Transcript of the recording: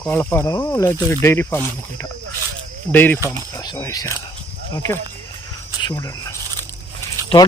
కోళ్ళ ఫారం లేకపోతే dairy farm అనుకుంటా, డైరీ ఫామ్ కోసం వేశారు. ఓకే, చూడండి. తోట.